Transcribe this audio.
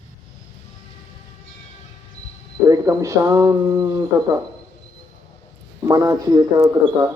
एकदम शांतता, मनाची एकाग्रता.